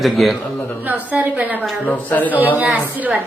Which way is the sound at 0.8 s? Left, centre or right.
Right.